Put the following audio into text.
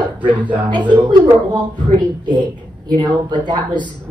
Bring it down a little? I think we were all pretty big, you know, but that was